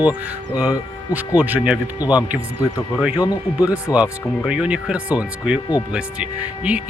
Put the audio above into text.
Ушкодження від уламків збитого району у Бериславському районі Херсонської області. І